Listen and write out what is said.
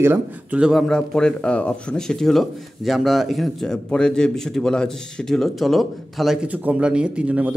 গেলাম, চলে যাবো আমরা পরের অপশনে। সেটি হলো যে আমরা এখানে পরের যে বিষয়টি বলা হয়েছে সেটি হলো চলো থালায় কিছু কমলা নিয়ে তিনজনের মধ্যে।